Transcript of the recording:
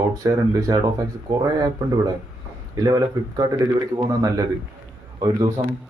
Share ഉണ്ട്, shadow fax, കുറേ app ഉണ്ട് ഇവിടെ. ഇല്ല വല്ല ഫ്ലിപ്കാർട്ട് ഡെലിവറിക്ക് പോകുന്നതാണ് നല്ലത്. ഒരു ദിവസം.